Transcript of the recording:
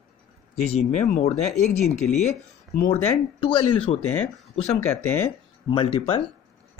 जिस जीन में more than एक जीन के लिए more than 2 alleles होते हैं उसे हम कहते हैं मल्टीपल।